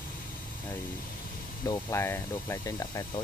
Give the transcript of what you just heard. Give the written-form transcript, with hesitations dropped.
ហើយដូរផ្លែចេញដាក់ផ្លែតូច។